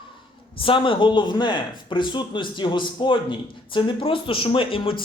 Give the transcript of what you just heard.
Саме головне в присутності Господній – це не просто, що ми емоційно.